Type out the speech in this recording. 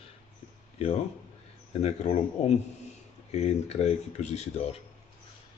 Ja, en ek rol hom om en kry ek die posisie daar.